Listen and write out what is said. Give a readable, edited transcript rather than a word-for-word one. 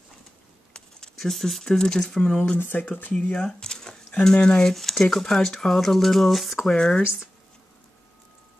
This is just from an old encyclopedia. And then I decoupaged all the little squares.